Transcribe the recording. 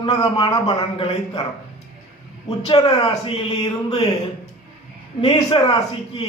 உன்னதமான பலன்களை தரும். உச்ச ராசியில் இருந்து நீச ராசிக்கு